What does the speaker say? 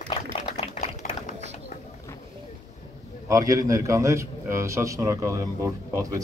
Հարգելի ներկաներ, շատ շնորհակալ եմ, որ պատվեցիք։